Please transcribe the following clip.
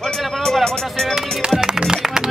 Fuerte la palma para JC Berlín y para.